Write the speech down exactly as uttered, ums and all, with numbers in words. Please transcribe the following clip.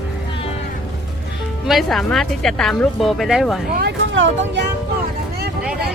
ไม่สามารถที่จะตามลูกโบไปได้ไหว โอ้ยของเราต้องย่างก่อนนะแม่